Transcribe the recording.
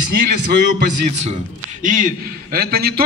Объяснили свою позицию. И это не то.